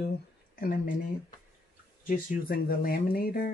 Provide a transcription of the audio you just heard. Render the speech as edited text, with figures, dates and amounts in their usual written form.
In a minute, just using the laminator.